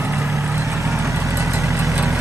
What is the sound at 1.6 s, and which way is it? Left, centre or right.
Vehicle, right.